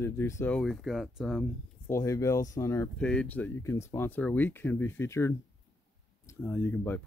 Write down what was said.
To do so, we've got full hay bales on our page that you can sponsor a week and be featured. You can buy